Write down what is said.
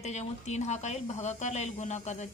त्याच्यामुळे 3 हा काय येईल? भागाकारला येईल गुणाकार.